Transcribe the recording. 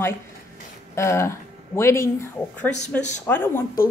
My wedding or Christmas. I don't want